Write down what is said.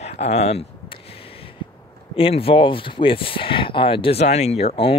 involved with designing your own.